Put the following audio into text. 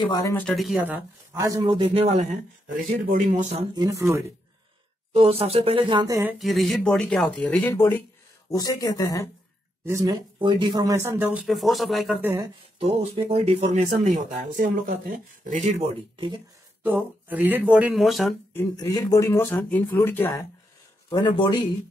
के बारे में स्टडी किया था। आज हम लोग देखने वाले हैं rigid body motion in fluid. तो सबसे पहले जानते हैं कि रिजिड बॉडी क्या होती है। रिजिड बॉडी उसे कहते हैं जिसमें कोई डिफॉर्मेशन, जब उस पर फोर्स अप्लाई करते हैं तो उस पर कोई डिफॉर्मेशन नहीं होता है, उसे हम लोग कहते हैं रिजिड बॉडी। ठीक है, तो rigid body motion in fluid क्या है? When a body